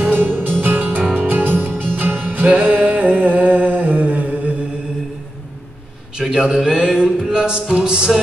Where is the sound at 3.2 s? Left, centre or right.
Right.